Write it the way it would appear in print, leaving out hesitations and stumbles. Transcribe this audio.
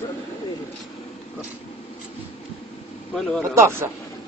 في الطاسة.